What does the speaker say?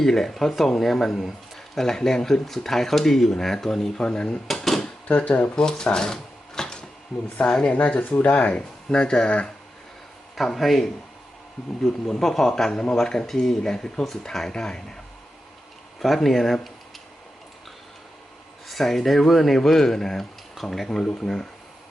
แหละ เพราะทรงเนี้ยมันอะไรแรงขึ้นสุดท้ายเขาดีอยู่นะ ตัวนี้เพราะนั้น ถ้าเจอพวกสาย หมุนซ้ายเนี่ยน่าจะสู้ได้ น่าจะ ทำให้ หยุดหมุนพอๆกันแล้วมาวัดกันที่แรงขึ้นพวกสุดท้ายได้นะครับ ฟาสเนียนะครับ ใส่ driver never นะครับ ของ Ragnarok นะ